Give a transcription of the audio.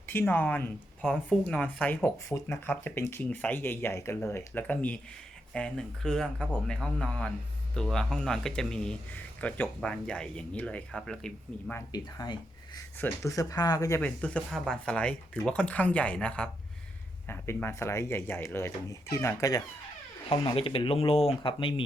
ที่นอนพร้อมฟูกนอนไซส์ 6 ฟุตนะครับ จะเป็น king size ใหญ่ ๆ กันเลย แล้วก็มีแอร์หนึ่งเครื่องครับผมในห้องนอน ตัวห้องนอนก็จะมีกระจกบานใหญ่อย่างนี้เลยครับ แล้วก็มีม่านปิดให้ ส่วนตู้เสื้อผ้าก็จะเป็นตู้เสื้อผ้าบานสไลด์ ถือว่าค่อนข้างใหญ่นะครับ เป็นบานสไลด์ใหญ่ ๆ เลยตรงนี้ ที่นอนก็จะ ห้องนอนก็จะเป็นโล่งๆครับไม่มี